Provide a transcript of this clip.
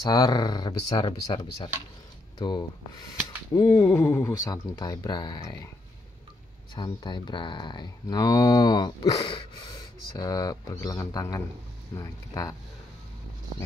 Besar, besar, besar, besar. Tuh. Santai, bray. Santai, bray. No. Sepergelangan tangan. Nah, kita.